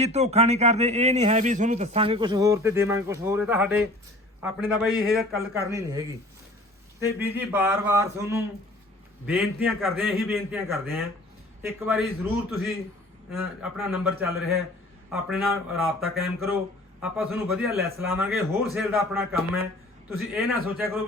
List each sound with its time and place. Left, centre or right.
0.0 s a man's voice: right